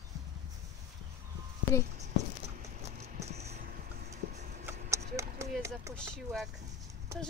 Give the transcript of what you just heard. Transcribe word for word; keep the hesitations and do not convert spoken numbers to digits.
Dziękuję za posiłek. To,